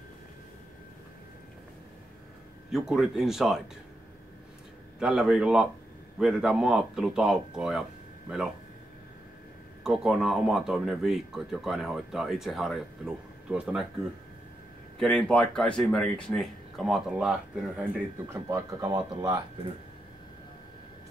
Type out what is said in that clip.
Jukurit Inside. Tällä viikolla vietetään maaottelutaukoa ja meillä on kokonaan omatoiminen viikko, että jokainen hoitaa itse harjoittelu. Tuosta näkyy Kenin paikka esimerkiksi, niin kamat on lähtenyt, Henrituksen paikka, kamat on lähtenyt.